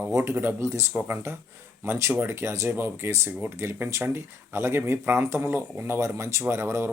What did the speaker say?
ఓటుకు డబ్బులు తీసుకోకుండా మంచివాడికి అజయ్ బాబుకి వేసి ఓటు గెలిపించండి. అలాగే మీ ప్రాంతంలో ఉన్నవారు మంచివారు ఎవరెవరు.